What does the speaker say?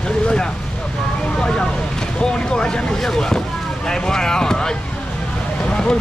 小姐多少？我要，哦，你过来啥物这无啦？来无来啊？来。